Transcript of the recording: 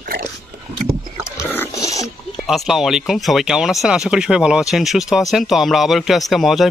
আসসালামু আলাইকুম, সবাই কেমন আছেন? আশা করি সবাই ভালো আছেন, সুস্থ আছেন। তো আমরা আবার একটু আজকে মজার